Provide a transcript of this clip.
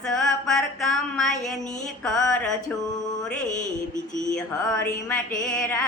પરકમા એની કરજો રે, બીજી હરી માટે.